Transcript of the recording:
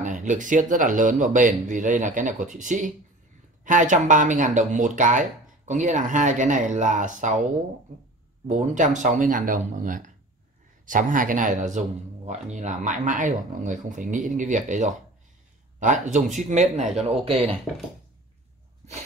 Này, lực siết rất là lớn và bền vì đây là cái này của Thụy Sĩ. 230.000 đồng một cái, có nghĩa là hai cái này là 460.000 đồng mọi người. Sắm hai cái này là dùng gọi như là mãi mãi rồi, mọi người không phải nghĩ đến cái việc đấy rồi. Đấy, dùng Swiss made này cho nó ok này.